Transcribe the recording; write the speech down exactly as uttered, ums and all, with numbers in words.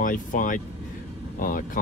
Wi-Fi uh,